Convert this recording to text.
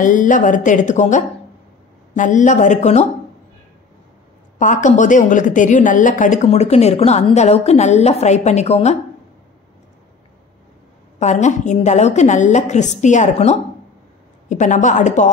நல்லா வறுத்து எடுத்துக்கோங்க. நல்லா வறுக்கணும். பார்க்கும்போதே உங்களுக்கு தெரியும் நல்லா கடுக்கு முடுக்குன்னு இருக்கணும். அந்த அளவுக்கு நல்லா ஃப்ரை பண்ணிக்கோங்க. பாருங்கள், இந்த அளவுக்கு நல்லா கிறிஸ்பியாக இருக்கணும். இப்போ நம்ம அடுப்பை